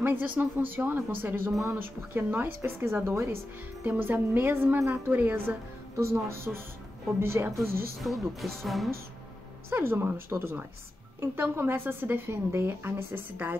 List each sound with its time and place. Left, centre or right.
0.0 s a woman's voice: right
3.8 s a woman's voice: right
5.9 s a woman's voice: right
8.0 s speech: centre
9.7 s a woman's voice: right